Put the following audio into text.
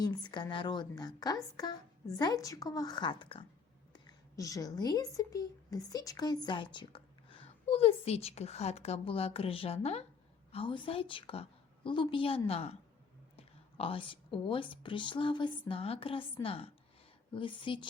Українська народна казка "Зайчикова хатка". Жили собі лисичка й зайчик. У лисички хатка була крижана, а у зайчика луб'яна. Ось ось прийшла весна красна. Лисичка.